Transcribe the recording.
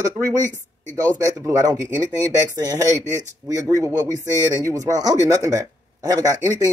The 3 weeks, it goes back to blue. I don't get anything back saying, hey, bitch, we agree with what we said and you was wrong. I don't get nothing back. I haven't got anything.